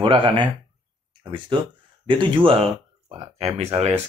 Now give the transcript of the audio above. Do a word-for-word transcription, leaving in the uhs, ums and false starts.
Murah kan ya. Habis itu dia tuh jual, Pak, kayak misalnya.